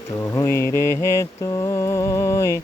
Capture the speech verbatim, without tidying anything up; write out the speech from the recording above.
তুই রে তুই।